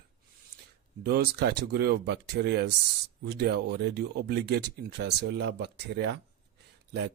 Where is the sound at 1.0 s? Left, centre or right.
Right.